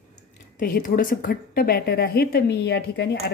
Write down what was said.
तर हे थोडंसं घट्ट बॅटर आहे, तर मी या ठिकाणी.